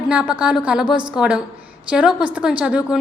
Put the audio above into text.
జ్ఞాపకాలు కలబోసుకోవడం, చెరో పుస్తకం చదువుకుంటూ.